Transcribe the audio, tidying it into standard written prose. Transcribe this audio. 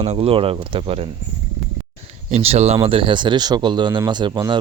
পোনাগুলো অর্ডার করতে পারেন। ইনশাল্লাহ আমাদের হ্যাচারির সকল ধরনের মাছের পোনা।